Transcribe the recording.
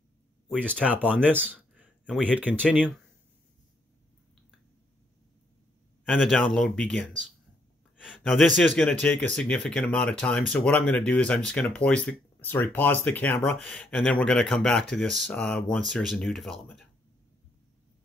We just tap on this and we hit continue, and the download begins. Now this is going to take a significant amount of time. So what I'm going to do is I'm just going to pause the camera, and then we're going to come back to this once there's a new development.